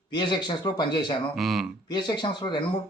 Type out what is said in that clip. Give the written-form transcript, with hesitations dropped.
PS సెక్షన్స్లో పనిచేశాను. PS సెక్షన్స్లో 2-3.